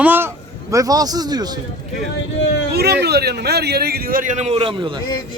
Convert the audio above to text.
Ama vefasız diyorsun. Uğramıyorlar yanıma. Her yere gidiyorlar, yanıma uğramıyorlar.